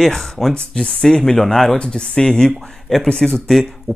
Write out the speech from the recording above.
Antes de ser milionário, antes de ser rico, é preciso ter o